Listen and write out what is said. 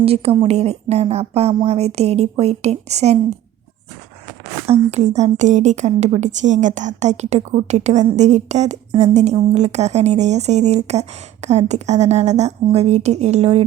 புரிஞ்சுக்க முடியலை. நான் அப்பா அம்மாவை தேடி போயிட்டேன். சென் அங்கிள் தான் தேடி கண்டுபிடிச்சு எங்கள் தாத்தா கிட்ட கூட்டிட்டு வந்து விட்டார். நந்தினி உங்களுக்காக நிறைய செய்திருக்கார் கார்த்திக். அதனால தான் உங்கள் வீட்டில் எல்லோரிடமும்.